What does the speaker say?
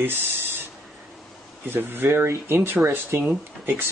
This is a very interesting